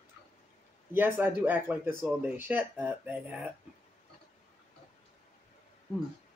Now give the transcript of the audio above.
Yes, I do act like this all day. Shut up, back up.